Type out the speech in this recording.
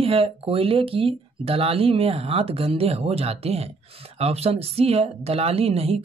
है कोयले की दलाली में हाथ गंदे हो जाते हैं। ऑप्शन सी है दलाली नहीं।